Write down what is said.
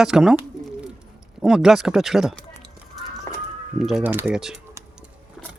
Glass cup নাও। ওমা, glass কাপটা ছেড়ে দাও, জায়গা আনতে গেছে।